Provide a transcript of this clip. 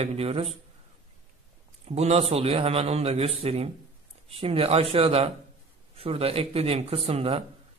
Biliyoruz. Bu nasıl oluyor? Hemen onu da göstereyim. Şimdi aşağıda şurada eklediğim kısımda.